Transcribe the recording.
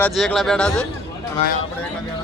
આજે એકલા બેઠા છે અને અહીંયા આપણે એકલા બેઠા.